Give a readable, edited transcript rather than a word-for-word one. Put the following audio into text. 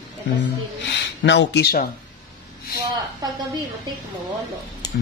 Ebastine. Na okay siya. Wa, paggabi, matay ko mawalo.